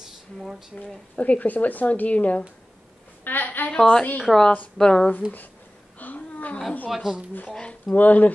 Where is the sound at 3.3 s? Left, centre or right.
Left.